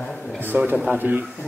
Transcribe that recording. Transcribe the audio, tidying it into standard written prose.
Sotapatti.